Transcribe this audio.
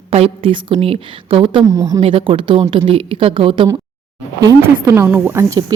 Pipe తీసుకుని గౌతమ్ మొహం మీద కొడుతూ ఉంటుంది. ఇక గౌతమ్ ఏం చేస్తున్నావు నువ్వు అని చెప్పి.